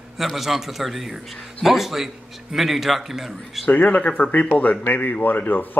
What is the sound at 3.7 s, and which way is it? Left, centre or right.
Speech, left.